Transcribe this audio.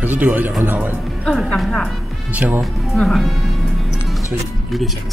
可是对我来讲很好哎。嗯，当下。很香哦。嗯。所以有点想。